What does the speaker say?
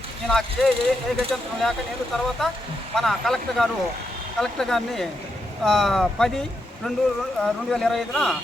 నాకు ఏ ఏ ఏ గత్యంతరం లేక నేను తర్వాత మన కలెక్టర్ గారిని 10/2/2025న.